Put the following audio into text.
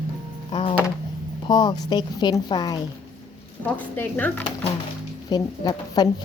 เอา pork steak เฟรนช์ฟราย Pork steak นะ ค่ะเฟรนแล้วเฟรนช์